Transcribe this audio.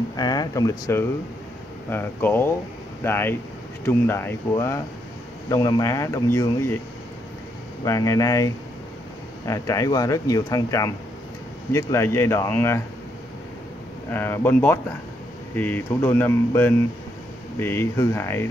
Á trong lịch sử cổ đại, trung đại của Đông Nam Á, Đông Dương quý vị. Và ngày nay trải qua rất nhiều thăng trầm, nhất là giai đoạn Pol Pot thì thủ đô Phnom Penh bị hư hại.